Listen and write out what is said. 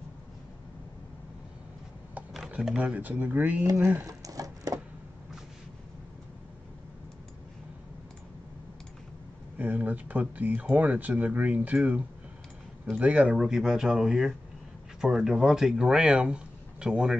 Put the Nuggets in the green. And let's put the Hornets in the green too, because they got a rookie patch auto here for Devonte' Graham to 1.